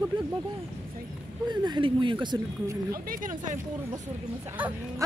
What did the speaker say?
Vlog baga. Uy, nahiling mo yung kasunod ko ano. Oh, di ka nang sabi, puro basura duman sa amin.